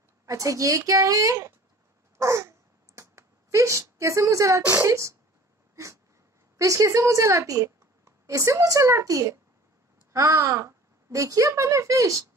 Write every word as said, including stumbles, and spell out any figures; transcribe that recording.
अच्छा ये क्या है? फिश। कैसे मुंह चलाती है फिश? फिश कैसे मुंह चलाती है? ऐसे मुंह चलाती है। हाँ देखिए अपन ने फिश।